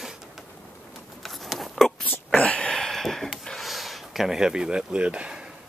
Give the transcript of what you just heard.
Oops. Kind of heavy, that lid.